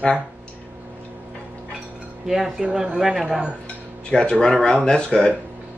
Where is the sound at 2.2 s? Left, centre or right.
Centre.